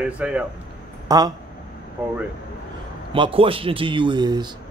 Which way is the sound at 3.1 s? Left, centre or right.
Right.